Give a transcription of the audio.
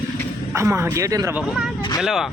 అమ్మా గేట్ ఏంద్రా బాబు, మెల్లవా.